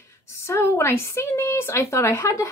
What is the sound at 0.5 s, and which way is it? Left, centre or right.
Speech, left.